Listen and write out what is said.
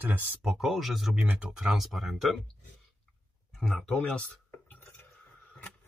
Tyle spoko, że zrobimy to transparentem. Natomiast